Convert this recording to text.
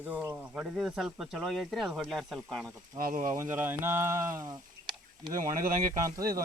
ಇದು ಹೊಡೆದಿದ್ದು ಸ್ವಲ್ಪ ಚಲೋ ಆಗೈತ್ರಿ, ಅದು ಹೊಡ್ಲಾರ ಸ್ವಲ್ಪ ಕಾಣಕತ್ತ. ಅದು ಒಂದ್ ಜರ ಇನ್ನ ಇದು ಒಣಗದಂಗೆ ಕಾಣ್ತದೆ ಇದು.